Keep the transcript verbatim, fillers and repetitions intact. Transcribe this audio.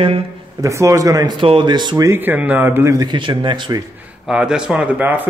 The floor is gonna install this week, and uh, I believe the kitchen next week. Uh, that's one of the bathrooms.